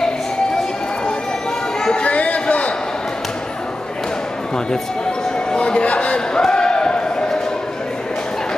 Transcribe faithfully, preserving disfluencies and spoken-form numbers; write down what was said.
Put your hands up. Молодец. Come on, Gavin.